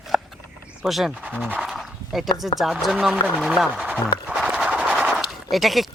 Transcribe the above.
পোষেন, এটা যে যার জন্য আমরা নিলাম, এটাকে।